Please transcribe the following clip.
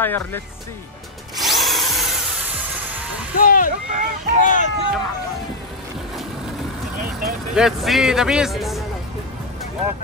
Let's see. Let's see the beast.